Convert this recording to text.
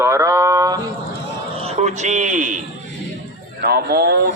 সূচি নমো।